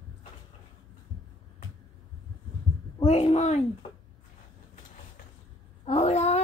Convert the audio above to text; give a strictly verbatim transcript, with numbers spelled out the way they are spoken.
Where's mine? Hold on.